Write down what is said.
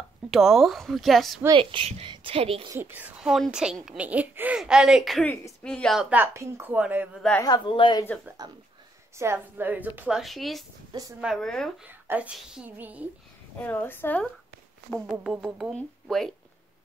Doll, guess which teddy keeps haunting me, and it creeps me out. That pink one over there. I have loads of them. So I have loads of plushies. This is my room, a TV, and also, boom, boom, boom, boom, boom. Wait.